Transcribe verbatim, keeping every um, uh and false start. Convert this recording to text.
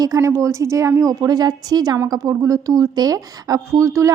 এখানে বলছি যে আমি ওপরে যাচ্ছি জামা কাপড়গুলো তুলতে, ফুল তুলে।